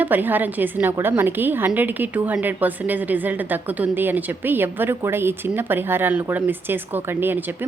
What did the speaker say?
పరిహారం చేసినా కూడా మనకి 100కి 200% రిజల్ట్ దక్కుతుంది అని చెప్పి ఎవ్వరు కూడా ఈ చిన్న పరిహారాలను కూడా మిస్ చేసుకోకండి అని చెప్పి.